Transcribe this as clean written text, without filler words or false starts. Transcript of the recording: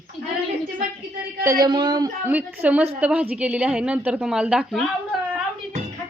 त्याच्यामुळं मिक्स मस्त भाजी केलेली आहे, नंतर तुम्हाला दाखवीन. आवडीनेच.